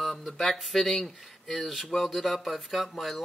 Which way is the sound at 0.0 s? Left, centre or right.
Centre.